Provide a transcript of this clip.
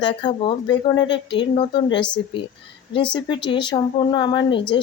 দেখাবো বেগুনের একটি নতুন রেসিপি। রেসিপিটি সম্পূর্ণ আমার নিজের।